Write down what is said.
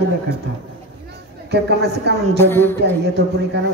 लिए करता हूँ कि कम से कम जो ड्यूटी है ये तो पूरी करना।